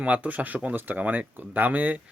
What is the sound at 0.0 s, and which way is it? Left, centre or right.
Speech, right.